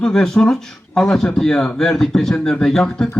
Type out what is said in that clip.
Ve sonuç Alaçatı'ya verdik, geçenlerde yaktık.